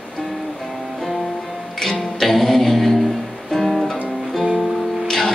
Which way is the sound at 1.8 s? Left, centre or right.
Centre.